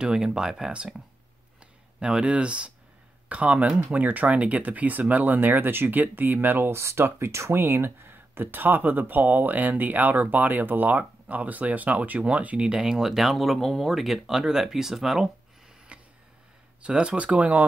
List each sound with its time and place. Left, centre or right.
0.0 s speech: centre
2.0 s speech: right
12.7 s speech: centre
15.9 s a sound: right
16.8 s speech: right